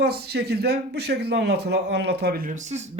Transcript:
Basit şekilde bu şekilde anlatabilirim. Siz.